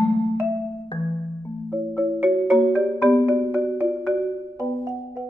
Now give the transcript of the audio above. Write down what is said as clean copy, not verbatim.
(no speech)